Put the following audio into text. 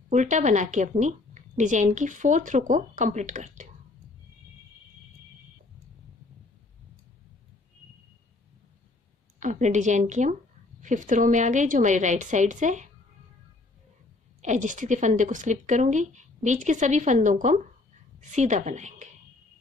उल्टा बना के अपनी डिजाइन की फोर्थ रो को कंप्लीट करती हूँ। अपने डिजाइन की हम फिफ्थ रो में आ गए, जो हमारी राइट साइड से। एज स्टिच के फंदे को स्लिप करूंगी, बीच के सभी फंदों को हम सीधा बनाएंगे।